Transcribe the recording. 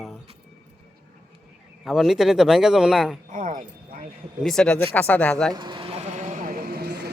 আবার নিতে নিতে ভেঙে যাবো না, নিচেটা যে কাঁচা দেখা যায়।